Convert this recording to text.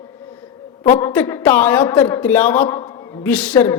প্রত্যেকটা আয়াতের তিলাওয়াত বিশ্বের।